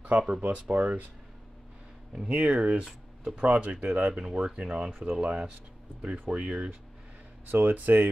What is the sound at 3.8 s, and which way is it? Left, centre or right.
Speech, right.